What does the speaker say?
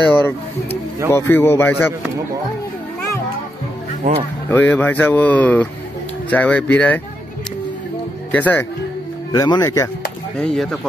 और कॉफी वो भाई साहब, वो ये भाई साहब वो चाय वाय पी रहा है। कैसा है? लेमन है क्या? नहीं, ये तो।